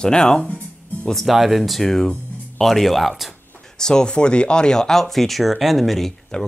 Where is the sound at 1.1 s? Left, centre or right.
Centre.